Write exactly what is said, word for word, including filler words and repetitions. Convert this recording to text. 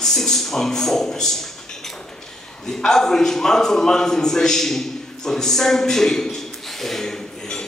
six point four percent. The average month-on-month inflation for the same period uh, uh,